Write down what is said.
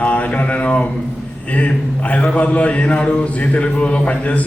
ఇక్కడ నేను ఈ హైదరాబాద్లో ఈనాడు జీ తెలుగులో పనిచేసి.